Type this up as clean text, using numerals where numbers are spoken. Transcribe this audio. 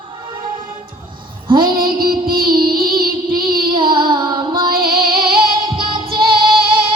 হরে গীতি প্রিয়া মায়ের কাছে।